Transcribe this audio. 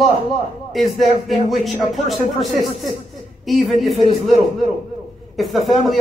Allah is that in which a person persists, even if it is little. If the family